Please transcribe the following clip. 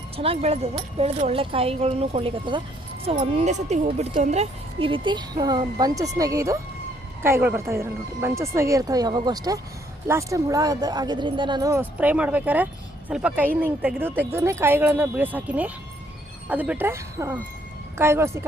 ಚೆನ್ನಾಗಿ ಬೆಳೆದದ, ಬೆಳೆದು ಒಳ್ಳೆ ಕಾಯಿಗಳನ್ನು ಕೊಡ್ಲಿಕ್ಕತ್ತದ. ಸೊ ಒಂದೇ ಸತಿ ಹೂ ಬಿಡ್ತು ಅಂದರೆ ಈ ರೀತಿ ಬಂಚಸ್ನಾಗೆ ಇದು ಕಾಯಿಗಳು ಬರ್ತಾವೆ. ಇದ್ರಲ್ಲಿ ನೋಡಿರಿ, ಬಂಚಸ್ನಾಗೆ ಇರ್ತಾವೆ ಯಾವಾಗೂ ಅಷ್ಟೇ. ಲಾಸ್ಟ್ ಟೈಮ್ ಹುಳ ಅದು ಆಗಿದ್ರಿಂದ ನಾನು ಸ್ಪ್ರೇ ಮಾಡ್ಬೇಕಾದ್ರೆ ಸ್ವಲ್ಪ ಕೈಯಿಂದ ಹಿಂಗೆ ತೆಗೆದು ತೆಗೆದೇ ಕಾಯಿಗಳನ್ನು ಬೀಳ್ಸಾಕಿನಿ. ಅದು ಬಿಟ್ಟರೆ ಕಾಯಿಗಳು ಸಿಕ್ಕ.